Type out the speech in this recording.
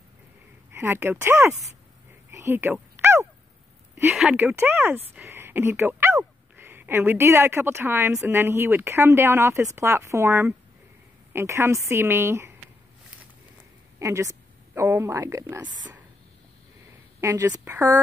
And I'd go, Tazz. And he'd go, ow. I'd go, Tazz. And he'd go, ow. And we'd do that a couple times, and then he would come down off his platform and come see me and just, oh my goodness, and just purr.